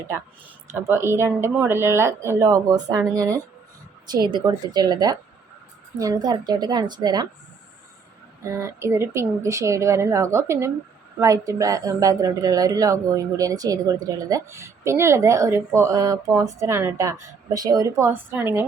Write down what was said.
കേട്ടോ. അപ്പോൾ ഈ രണ്ട് മോഡലുള്ള ലോഗോസാണ് ഞാൻ ചെയ്ത് കൊടുത്തിട്ടുള്ളത്. ഞാൻ കറക്റ്റായിട്ട് കാണിച്ചു തരാം. ഇതൊരു പിങ്ക് ഷെയ്ഡ് വരുന്ന ലോഗോ, പിന്നെ വൈറ്റ് ബാക്ക്ഗ്രൗണ്ടിലുള്ള ഒരു ലോഗോയും കൂടിയാണ് ചെയ്ത് കൊടുത്തിട്ടുള്ളത്. പിന്നുള്ളത് ഒരു പോസ്റ്ററാണ് കേട്ടോ. പക്ഷേ ഒരു പോസ്റ്ററാണെങ്കിലും.